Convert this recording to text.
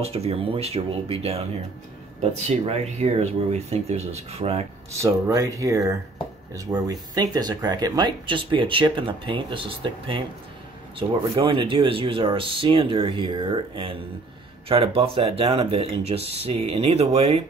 Most of your moisture will be down here. But see, right here is where we think there's this crack. So right here is where we think there's a crack. It might just be a chip in the paint. This is thick paint. So what we're going to do is use our sander here and try to buff that down a bit and just see. And either way,